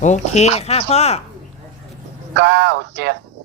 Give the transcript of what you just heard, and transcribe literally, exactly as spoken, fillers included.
โอเคค่ะพ่อ เก้าเจ็ด